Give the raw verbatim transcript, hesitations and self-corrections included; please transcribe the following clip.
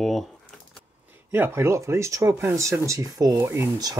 Yeah, I paid a lot for these, twelve pounds seventy-four in total.